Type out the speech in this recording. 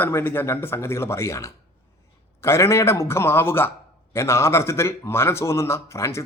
വേണ്ടി ഞാൻ രണ്ട് സംഗതികൾ പറയുകയാണ്. കരുണയുടെ മുഖമാവുക എന്ന ആദർശത്തിൽ മനസ്സൂന്നുന്ന ഫ്രാൻസിസ്.